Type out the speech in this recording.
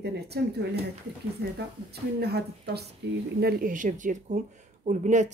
إذا اعتمدوا على هذا التركيز هذا. نتمنى هذا الدرس ينال الإعجاب ديالكم والبنات.